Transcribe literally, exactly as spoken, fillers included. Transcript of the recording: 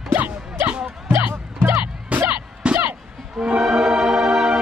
Done, done, done, done, done, done.